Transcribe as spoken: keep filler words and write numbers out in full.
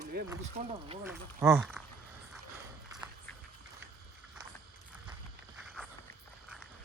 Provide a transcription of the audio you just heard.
ಮುಗಿಸ್ಕೊಂಡು ಹೋಗೋಣ. ಹಾಂ.